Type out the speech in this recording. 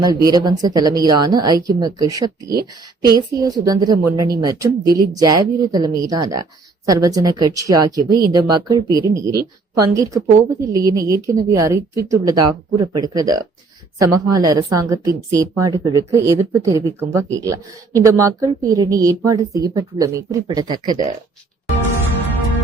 வீரவன்ச தலைமையிலான ஐக்கிய மக்கள் சக்தி, தேசிய சுதந்திர முன்னணி மற்றும் திலித் ஜயவீர தலைமையிலான சர்வஜன கட்சி ஆகியவை இந்த மக்கள் பேரணியில் பங்கேற்கப் போவதில்லை என ஏற்கனவே அறிவித்துள்ளதாக கூறப்படுகிறது. சமகால அரசாங்கத்தின் செயற்பாடுகளுக்கு எதிர்ப்பு தெரிவிக்கும் வகையில் இந்த மக்கள் பேரணி ஏற்பாடு செய்யப்பட்டுள்ளமை குறிப்பிடத்தக்கது.